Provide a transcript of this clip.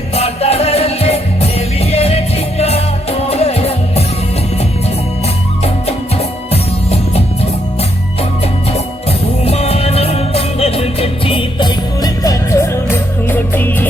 കാൽത്തളരല്ലേ, ദേവിയെ രക്ഷിക്കാൻ പോകയല്ലേ. പൂമാനം പന്തൽ കെട്ടി തൈക്കുറി കാറ്റൊരുടുക്കും കൊട്ടി.